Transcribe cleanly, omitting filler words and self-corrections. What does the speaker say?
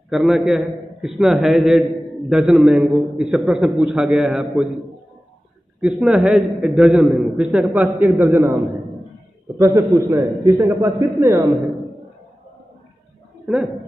करना क्या है, Krishna has a dozen mango, इससे प्रश्न पूछा गया है आपको जी। Krishna has a dozen mango, Krishna के पास एक दर्जन आम है। तो प्रश्न पूछना है कृष्णा के पास कितने आम हैं, है ना।